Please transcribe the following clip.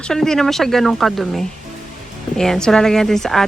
Actually, hindi naman siya ganun kadumi. Ayan. So, lalagyan natin sa